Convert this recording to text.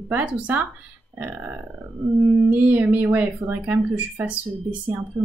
Pas tout ça. Mais ouais, il faudrait quand même que je fasse baisser un peu.